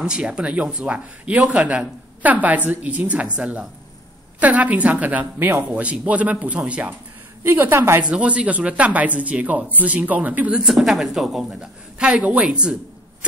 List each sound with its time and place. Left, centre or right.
0.0 s speech: centre
7.4 s speech: right
8.0 s speech: centre
10.6 s a woman's voice: centre